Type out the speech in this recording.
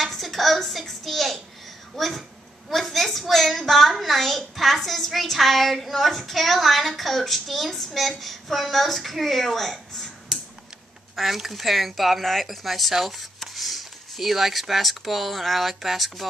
Mexico 68. With this win, Bob Knight passes retired North Carolina coach Dean Smith for most career wins. I'm comparing Bob Knight with myself. He likes basketball and I like basketball.